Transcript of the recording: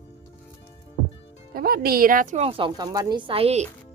แต่ว่าดีนะ ช่วง2-3 วันนี้ไซส์